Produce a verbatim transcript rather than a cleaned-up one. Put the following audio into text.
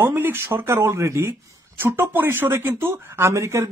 আওয়ামী লীগ সরকার already ছোট পরিসরে কিন্তু আমেরিকার।